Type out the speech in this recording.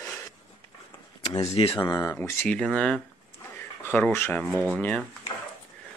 Здесь она усиленная, хорошая молния.